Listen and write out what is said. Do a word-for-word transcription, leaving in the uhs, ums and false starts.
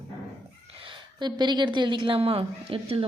இப்போ பெருக்கி எடுத்து எழுதிக்கலாமா? எடுத்து எழுத.